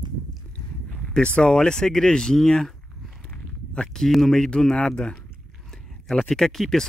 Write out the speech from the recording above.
Pessoal, olha essa igrejinha aqui no meio do nada. Ela fica aqui, pessoal.